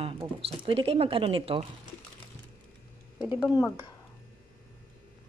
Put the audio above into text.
Bubuksan. Pwede kayo mag-ano nito? Pwede bang mag...